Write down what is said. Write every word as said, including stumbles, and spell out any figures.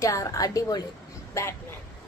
അടിപൊളി ബാറ്റ്മാൻ.